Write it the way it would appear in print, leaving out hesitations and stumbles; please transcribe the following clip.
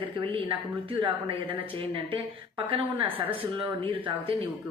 దగ్గరికి వెళ్ళి నాకు మృత్యు రాకుండా ఏదైనా చేయండి అంటే పక్కన ఉన్న సరస్సులో నీరు తాగితే నీకు